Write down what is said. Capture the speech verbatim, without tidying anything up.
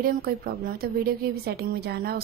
Video में कोई problem है तो वीडियो की भी सेटिंग में जाना।